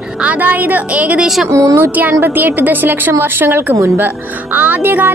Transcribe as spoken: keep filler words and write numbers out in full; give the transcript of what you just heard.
അതായത് ഏകദേശം മുന്നൂറ്റി അൻപത്തിയെട്ട് ദശലക്ഷം വർഷങ്ങൾക്ക് മുൻപ്. ആദ്യകാല.